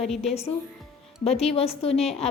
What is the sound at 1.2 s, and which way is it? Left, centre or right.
Speech, centre.